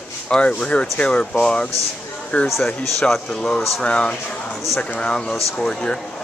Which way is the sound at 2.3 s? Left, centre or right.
Left.